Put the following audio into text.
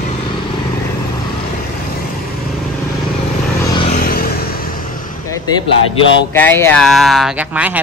Kế tiếp là vô cái gác máy.